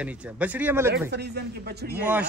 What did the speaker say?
नीचे बछड़ी है मलिक भाई? फ्रीजन की बछड़ी है।